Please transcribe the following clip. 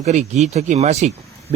કરી ઘી થકી માસિક.